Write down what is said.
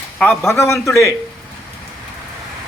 ఆ భగవంతుడే.